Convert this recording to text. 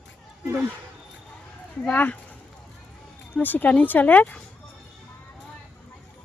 একদম। বাহ, শিকানি চলে।